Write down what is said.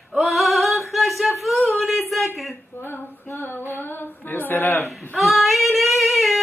واخا شافوني ساكت، واخا واخا. يا سلام. عيني.